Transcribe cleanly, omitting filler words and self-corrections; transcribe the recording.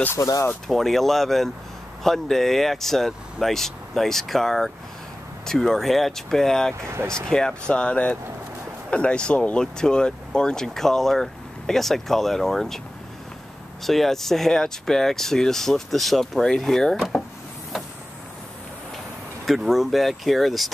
This one out, 2011 Hyundai Accent. Nice, nice car. Two-door hatchback, nice caps on it. A nice little look to it. Orange in color. I guess I'd call that orange. So yeah, it's the hatchback, so you just lift this up right here. Good room back here. This